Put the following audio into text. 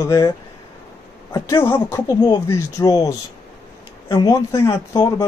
There. I do have a couple more of these drawers, and one thing I'd thought about.